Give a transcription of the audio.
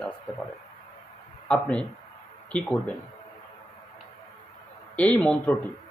আসতে পারে। আপনি কি করবেন? এই মন্ত্রটি।